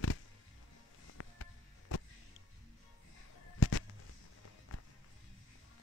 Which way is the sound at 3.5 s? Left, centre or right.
Left.